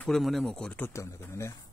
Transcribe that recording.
これもね、もうこれ取っちゃうんだけどね。